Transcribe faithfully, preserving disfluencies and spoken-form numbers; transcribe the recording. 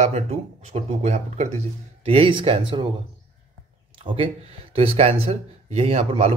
आपने टू, उसको टू को यहाँ पुट कर दीजिए, तो यही इसका आंसर होगा। ओके, तो इसका आंसर यही यहाँ पर मालूम।